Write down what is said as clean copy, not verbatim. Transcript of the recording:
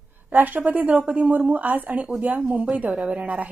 राष्ट्रपती द्रौपदी मुर्मू आज आणि उद्या मुंबई दौऱ्यावर येणार आहेत.